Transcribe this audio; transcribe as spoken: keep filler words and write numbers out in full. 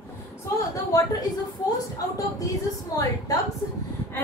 So the water is forced out of these small tubs.